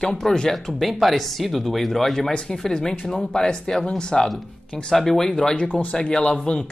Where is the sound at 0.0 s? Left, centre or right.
Centre.